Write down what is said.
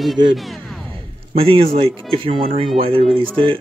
Really good. My thing is, like, if you're wondering why they released it,